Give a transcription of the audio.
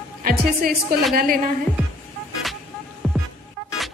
अच्छे से इसको लगा लेना है।